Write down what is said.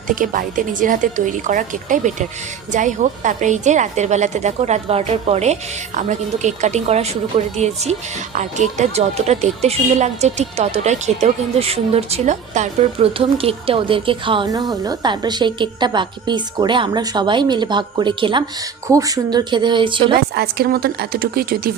থেকে বাড়িতে নিজের হাতে তৈরি করা কেকটাই বেটার। যাই হোক, তারপরে এই যে রাতের বেলাতে দেখো রাত 12টার পরে আমরা কিন্তু কেক কাটিং করা শুরু করে দিয়েছি। আর কেকটা যতটা দেখতে সুন্দর লাগছে ঠিক ততটাই খেতেও কিন্তু সুন্দর ছিল। তারপর প্রথম কেকটা ওদেরকে খাওয়ানো হলো, তারপর সেই কেকটা বাকি পিস করে আমরা সবাই মিলে ভাগ করে খেলাম। খুব সুন্দর খেতে হয়েছিল। ব্যাস আজকের মতন এতটুকুই। যদি